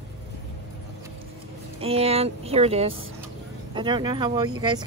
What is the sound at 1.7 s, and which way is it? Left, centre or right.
Speech, centre.